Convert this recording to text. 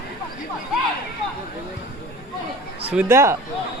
Sudah.